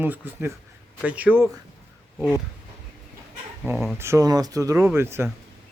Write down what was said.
Мускусних качок. От. От. Що у нас тут робиться?